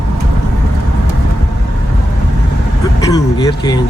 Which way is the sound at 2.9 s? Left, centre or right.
Centre.